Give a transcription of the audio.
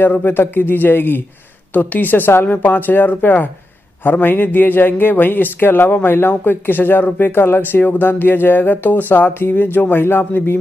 रुपये तक की दी जाएगी। तो तीसरे साल में 5,000 रुपया हर महीने दिए जाएंगे। वहीं इसके अलावा महिलाओं को 21,000 रुपये का अलग से योगदान दिया जाएगा। तो साथ ही में जो महिला अपनी बीमा।